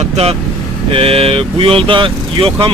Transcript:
Hatta bu yolda yok ama.